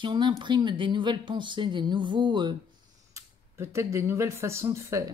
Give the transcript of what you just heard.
Si on imprime des nouvelles pensées, des nouveaux, peut-être des nouvelles façons de faire.